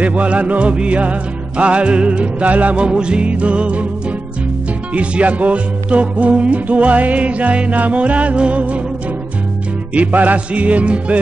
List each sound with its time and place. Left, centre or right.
0.0 s music: right
4.9 s music: right
9.9 s music: right